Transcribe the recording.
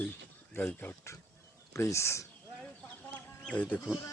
Gaighat bridge, এই দেখুন।